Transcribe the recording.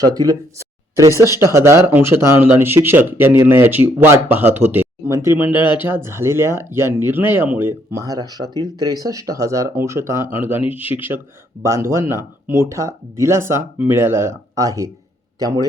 महाराष्ट्रातील 63,000 अंशतः अनुदानित शिक्षक या निर्णयाची वाट पाहत होते. मंत्रिमंडळाच्या झालेल्या या निर्णयामुळे महाराष्ट्रातील 63,000 अंशतः अनुदानित शिक्षक बांधवांना मोठा दिलासा मिळाला आहे. त्यामुळे.